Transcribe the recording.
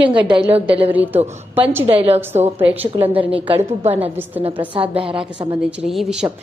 ముఖ్యంగా dialogue డెలివరీతో, punch dialogues తో ప్రేక్షకులందరినీ కడుపుబ్బా నవ్విస్తున్న ప్రసాద్ బెహరాకి సంబంధించిన ఈ విషయం.